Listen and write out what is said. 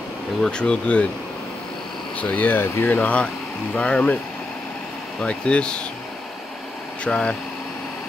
It works real good. So yeah, if you're in a hot environment like this, try.